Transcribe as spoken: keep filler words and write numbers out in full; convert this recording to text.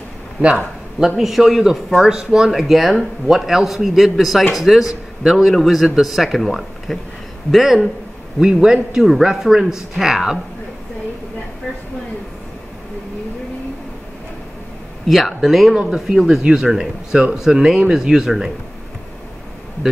Now, let me show you the first one again, what else we did besides this. Then we're gonna visit the second one, okay? Then we went to reference tab. Wait, so that first one is the username? Yeah, the name of the field is username. So, so name is username. The